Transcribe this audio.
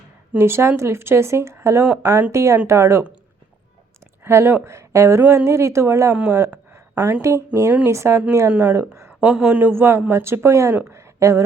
Nishant lift చేసి hello aunty అంటాడు. Hello ఎవరు అంది రీతు వాళ్ళ అమ్మ. ఆంటీ నేను నిశాంత్ని అన్నాడు. ఓహో నువ్వా, మర్చిపోయాను. ఎవరో.